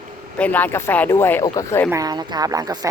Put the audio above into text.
เป็นร้านกาแฟด้วย โอก็เคยมานะครับ ร้านกาแฟ